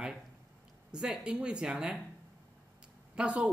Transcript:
来，Z 因为讲呢，他说。